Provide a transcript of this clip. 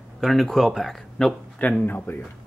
Got a new coil pack. Nope, didn't help it either.